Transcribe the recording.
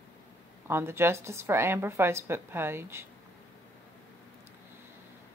On the Justice for Amber Facebook page.